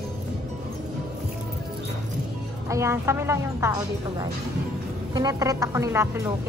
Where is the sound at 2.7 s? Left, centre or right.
Centre.